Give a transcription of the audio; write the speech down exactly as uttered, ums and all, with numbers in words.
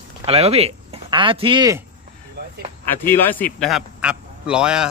อะไรวะพี่ อาร์ ที อาร์ ที ร้อยสิบนะครับ อัพร้อย